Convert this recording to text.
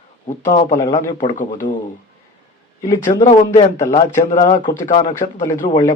ಉತ್ತಮ ಫಲಗಳನ್ನ ನೀವು ಪಡ್ಕೋಬಹುದು. ಇಲ್ಲಿ ಚಂದ್ರ ಒಂದೇ ಅಂತಲ್ಲ, ಚಂದ್ರ ಕೃತಿಕಾ ನಕ್ಷತ್ರದಲ್ಲಿದ್ರೂ ಒಳ್ಳೆ.